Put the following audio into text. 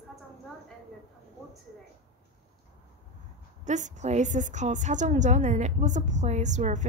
Sajeongjeon and Maetanggo today. This place is called Sajeongjeon, and it was a place where